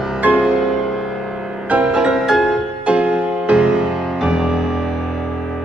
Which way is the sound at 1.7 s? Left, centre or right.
Right.